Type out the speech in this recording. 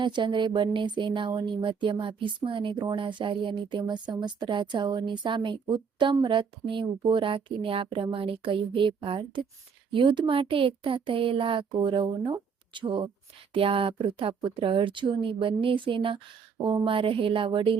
કૃષ્ણચંદ્રે બંને સેનાઓની મધ્યમાં ભીષ્મ અને દ્રોણાચાર્યની તેમજ સમસ્ત રાજાઓની સામે ઉત્તમ રથને ઊભો રાખીને આ પ્રમાણે કહ્યું, હે પાર્થ, યુદ્ધ માટે એકઠા થયેલા આ કૌરવોનો જો. ત્યાં પૃથાપુત્ર અર્જુનની બંને સેનાઓમાં રહેલા વડીલ.